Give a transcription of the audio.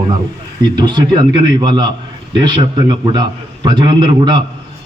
ఉన్నారు. ఈ దుస్థితి. అందుకనే ఇవాళ దేశవ్యాప్తంగా కూడా ప్రజలందరూ కూడా.